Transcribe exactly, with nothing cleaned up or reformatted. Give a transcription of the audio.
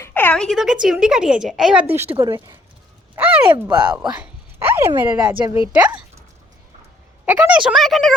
এই আমি কি তোকে চিমটি কাটিয়েছে? এইবার দুষ্টু করবে। আরে বাবা, আরে মেরে রাজা বেটা, এখানে এসো মা, এখানে।